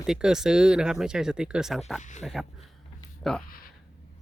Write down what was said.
ติ๊กเกอร์ซื้อนะครับ ไม่ใช่สติกเกอร์สั่งตัดนะครับ ก็